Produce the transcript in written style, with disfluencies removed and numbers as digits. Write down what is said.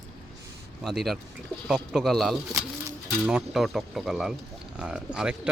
মাদিরা টকটকা লাল, নটটাও টকটকা লাল। আর আরেকটা।